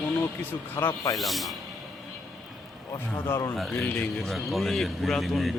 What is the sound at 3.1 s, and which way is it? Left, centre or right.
Speech, left.